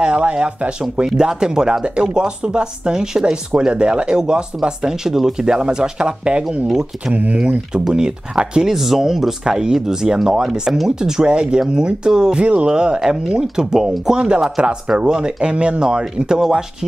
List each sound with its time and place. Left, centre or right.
0.0 s speech: right
8.6 s speech: centre